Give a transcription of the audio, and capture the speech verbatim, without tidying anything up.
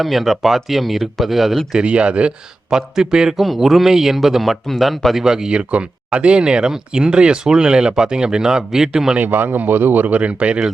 என்ற பாத்தியம் இருப்பது அதில் தெரியாது. பத்து பேருக்கும் உரிமை என்பது மட்டும்தான் பதிவாகி இருக்கும். அதே நேரம் இன்றைய சூழ்நிலையில் பார்த்தீங்க அப்படின்னா, வீட்டு மனை வாங்கும்போது ஒருவரின் பெயரில்.